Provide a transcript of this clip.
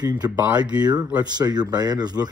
To buy gear, let's say your band is looking